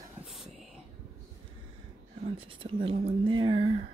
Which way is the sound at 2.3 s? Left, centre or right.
Centre.